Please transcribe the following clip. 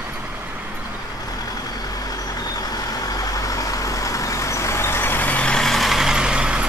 (no speech)